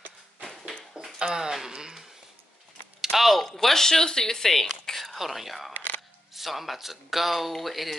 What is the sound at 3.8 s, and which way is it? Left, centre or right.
Speech, centre.